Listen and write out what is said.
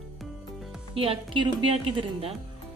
ಈ ಅಕ್ಕಿ ರುಬ್ಬಿ ಹಾಕಿದ್ರಿಂದ.